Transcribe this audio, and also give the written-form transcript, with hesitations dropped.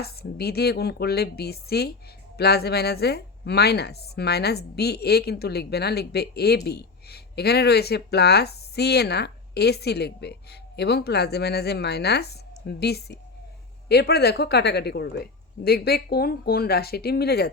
B দিয়ে গুণ করলে বিসি, প্লাসে মাইনাসে minus, minus B A কিন্তু লিখবে না, লিখবে এ বি। এখানে রয়েছে প্লাস সি এ না, এ সি লিখবে এবং প্লাসে মাইনাসে মাইনাস বিসি। এরপরে দেখো কাটাকাটি করবে, দেখবে কোন কোন রাশিটি মিলে যাচ্ছে।